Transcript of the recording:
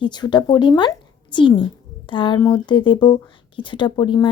কিছুটা পরিমাণ চিনি, তার মধ্যে দেব কিছুটা পরিমাণ।